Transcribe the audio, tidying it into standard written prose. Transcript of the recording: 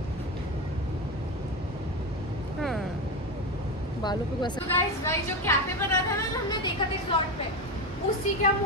बालों पे तो गाइस भाई जो कैफे बना था ना, हमने देखा था इस लॉट पे, उसी के हम।